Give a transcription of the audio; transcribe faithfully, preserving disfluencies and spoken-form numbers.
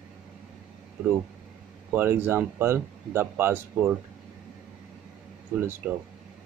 Proof, for example the passport full stop.